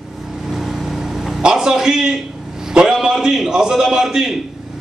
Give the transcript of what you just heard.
Արցախի գոյամարտին, ազատամարտին։